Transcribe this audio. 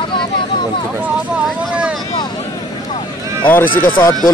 और इसी के साथ गोल।